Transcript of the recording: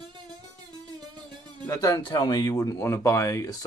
Now don't tell me you wouldn't want to buy a